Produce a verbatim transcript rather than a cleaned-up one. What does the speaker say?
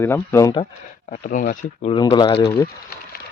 দিলাম রংটা, একটা রং আছে, ওই রংটা লাগাতে হবে।